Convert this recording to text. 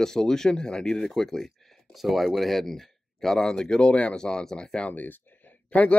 A solution, and I needed it quickly. So I went ahead and got on the good old Amazons and I found these. Kind of glad.